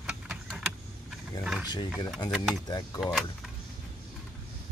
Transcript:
You got to make sure you get it underneath that guard.